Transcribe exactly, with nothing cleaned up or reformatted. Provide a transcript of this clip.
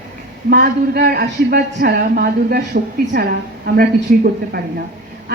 মা দুর্গার আশীর্বাদ ছাড়া, মা দুর্গার শক্তি ছাড়া আমরা কিছুই করতে পারি না।